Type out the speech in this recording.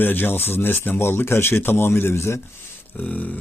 Veya cansız nesne, varlık, her şey tamamıyla bize.